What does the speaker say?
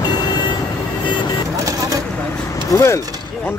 Rubel.